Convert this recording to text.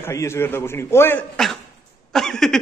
खाइए सवेर दा कुछ नहीं। ओए।